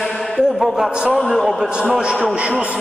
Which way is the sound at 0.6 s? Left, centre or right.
Centre.